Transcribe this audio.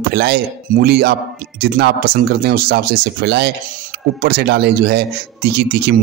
फैलाए, मूली आप जितना आप पसंद करते हैं उस हिसाब से इसे फैलाए, ऊपर से डाले जो है तीखी तीखी।